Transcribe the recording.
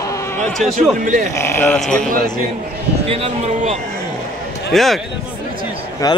انت شوف المليح. لا لا تبارك الله زين. كاينه المروة. ياك. على.